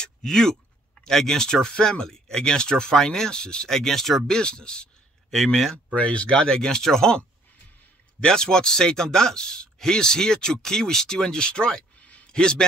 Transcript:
You, against your family, against your finances, against your business. Amen. Praise God. Against your home. That's what Satan does. He's here to kill, steal, and destroy. He's been